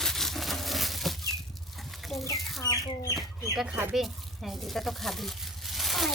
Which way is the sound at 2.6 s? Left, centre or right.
Left.